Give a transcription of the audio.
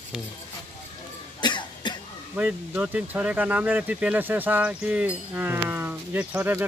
वही 2-3 छोरे का नाम ले रही थी पहले से ऐसा कि ये छोरे।